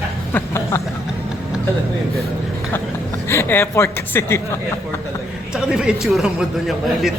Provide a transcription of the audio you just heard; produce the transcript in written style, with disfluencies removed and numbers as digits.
Alam mo yung gano'n. Effort kasi, di ba? Effort talaga. Tsaka di ba itsura mo doon yung malit.